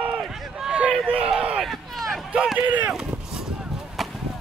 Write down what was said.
Cameron! Come get him!